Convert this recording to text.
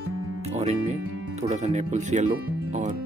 Orange में थोड़ा सा नेपल्स येलो और।